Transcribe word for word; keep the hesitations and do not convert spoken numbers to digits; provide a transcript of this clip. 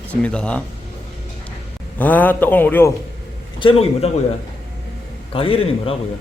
습니다. 아, 또 오늘 우리 제목이 뭐라고요? 가게 이름이 뭐라고요?